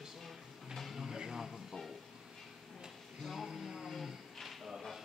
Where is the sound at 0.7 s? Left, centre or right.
Centre.